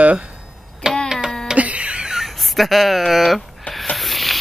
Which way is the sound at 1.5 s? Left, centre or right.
Right.